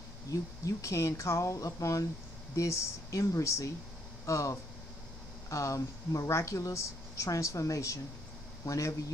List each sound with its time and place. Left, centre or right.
0.3 s speech: left